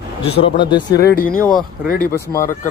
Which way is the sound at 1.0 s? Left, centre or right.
Left.